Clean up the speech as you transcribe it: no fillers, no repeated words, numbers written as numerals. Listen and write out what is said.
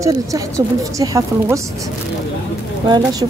حتى لتحت وبالفتيحه في الوسط. Voilà شوف.